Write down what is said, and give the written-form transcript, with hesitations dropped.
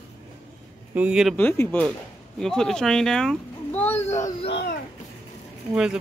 You can get a Blippi book. You gonna put the train down? Where's the